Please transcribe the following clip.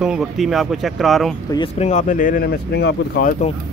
वक्ती मैं आपको चेक करा रहा हूँ। तो ये स्प्रिंग आपने ले लेना, मैं स्प्रिंग आपको दिखा देता हूँ।